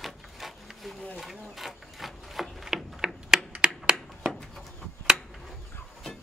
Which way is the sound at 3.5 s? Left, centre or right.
Centre.